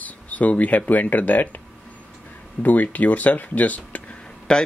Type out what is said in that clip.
So we have to enter that. Do it yourself. Just type.